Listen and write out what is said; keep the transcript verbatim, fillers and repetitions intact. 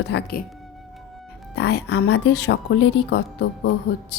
থাকে। তাই আমাদের সকলেরই কর্তব্য হচ্ছে।